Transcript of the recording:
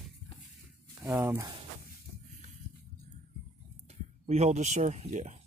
Will you hold this, sir? Yeah.